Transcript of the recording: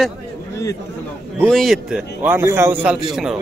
Bu 17. Va havi sal kichkinaroq.